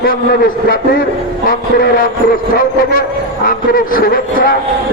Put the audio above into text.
জাতির অন্তরের অন্তরস্থল থেকে আন্তরিক শুভেচ্ছা।